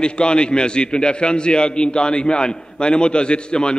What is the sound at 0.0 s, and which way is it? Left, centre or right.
A man's voice, centre.